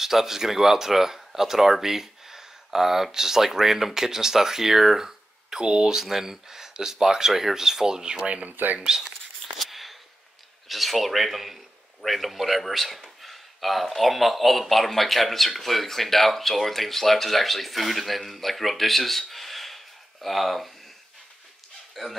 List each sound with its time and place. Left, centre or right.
0.0 s speech: centre
8.4 s speech: right
8.7 s speech: centre
9.0 s a sound: centre
10.7 s a man's voice: centre
22.0 s speech: centre